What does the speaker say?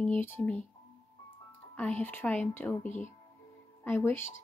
You to me. I have triumphed over you. I wished.